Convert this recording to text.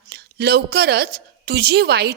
लवकरच तुझी वाईट.